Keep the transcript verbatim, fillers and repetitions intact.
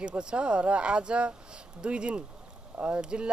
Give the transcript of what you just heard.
छ र आज दुई दिन जिल्ला।